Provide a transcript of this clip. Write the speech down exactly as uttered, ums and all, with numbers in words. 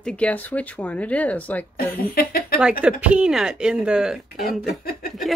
To guess which one it is, like the like the peanut in the in the yeah.